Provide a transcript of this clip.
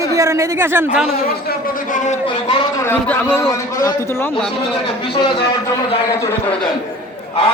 এদিকে আসেন, যান। আপনাদেরকে অনুরোধ করি, করজোড়ে কিন্তু তুই তো লম্বা, আমি তো পিছনে যাওয়ার জন্য জায়গা তৈরি করে দেন।